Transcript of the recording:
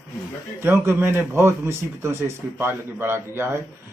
क्योंकि मैंने बहुत मुसीबतों से इसकी पाल के बड़ा किया है।